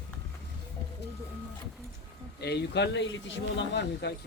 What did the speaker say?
Yukarıyla iletişimi olan var mı? Yukarı.